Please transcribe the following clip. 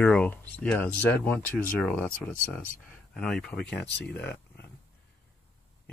Yeah, Z120, that's what it says. I know you probably can't see that.